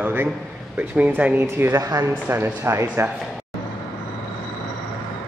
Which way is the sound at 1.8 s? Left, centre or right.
Right.